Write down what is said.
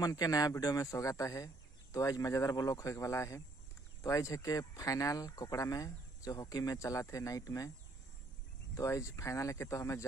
मन के नया वीडियो में स्वागत है। तो आज मज़ेदार ब्लॉग होने वाला है। तो आज है के फाइनल कोकड़ा में जो हॉकी में चला थे नाइट में, तो आज फाइनल है के तो हमें।